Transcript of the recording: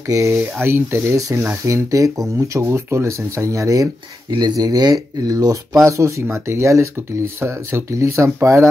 Que hay interés en la gente, con mucho gusto les enseñaré y les diré los pasos y materiales que se utilizan para.